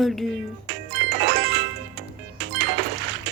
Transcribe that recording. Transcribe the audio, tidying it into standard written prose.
Öldü.